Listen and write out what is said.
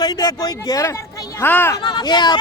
કહી દે કોઈ ઘેર. હા, એ.